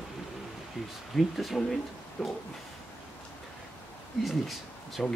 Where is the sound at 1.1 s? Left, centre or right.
Centre.